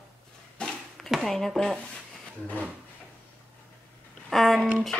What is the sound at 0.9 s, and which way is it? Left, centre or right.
Speech, centre.